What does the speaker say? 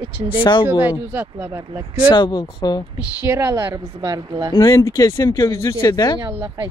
Ичинде кёп ариу затла бардыла. Кёп. Сау бол, хо. Пещераларыбыз бардыла. Ну, энди келсем кёргюзюрсе да. Келсенг, Аллах айтса.